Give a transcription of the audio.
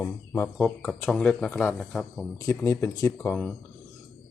มาพบกับช่องเล็กนักราชนะครับผมคลิปนี้เป็นคลิปของ